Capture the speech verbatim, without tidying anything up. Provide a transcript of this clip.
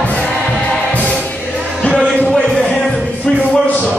You know, you can wave your hands and be free to worship.